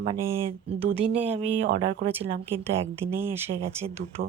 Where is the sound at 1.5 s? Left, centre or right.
Right.